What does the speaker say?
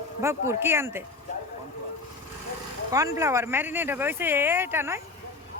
ভোগপুর কি আনতে? Cornflour marinate হবে, ওই সে এটা নয়।